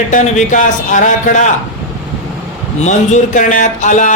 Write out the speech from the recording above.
पर्यटन विकास आराखडा मंजूर करण्यात आला.